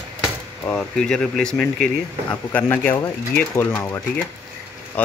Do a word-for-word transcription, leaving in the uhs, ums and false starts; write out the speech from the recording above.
और fuser replacement के लिए आपको करना क्या होगा, ये खोलना होगा, ठीक है। और।